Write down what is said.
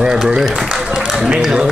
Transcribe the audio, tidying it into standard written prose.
All right, Brody. You're making it look